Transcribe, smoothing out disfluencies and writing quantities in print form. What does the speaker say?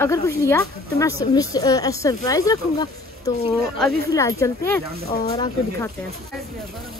अगर कुछ लिया तो मैं सरप्राइज रखूँगा। तो अभी फ़िलहाल चलते हैं और आपको दिखाते हैं।